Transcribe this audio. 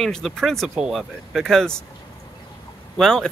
The principle of it, because, well, if